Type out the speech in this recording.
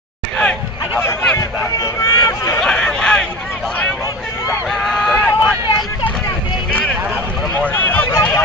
Out for the backfield.